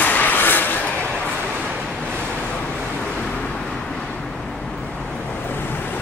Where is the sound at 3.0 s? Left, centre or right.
Centre.